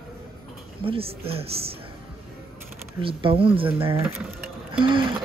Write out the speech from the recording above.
What is this? There's bones in there.